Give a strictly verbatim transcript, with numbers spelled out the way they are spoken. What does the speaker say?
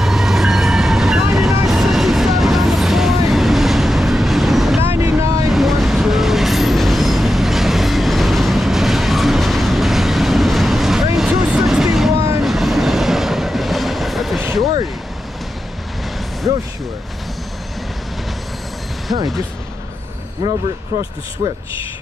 ninety-nine sixty-seven on the point. ninety-nine one two. Train two sixty-one. That's a shorty. Real short. Huh, I just went over across the switch.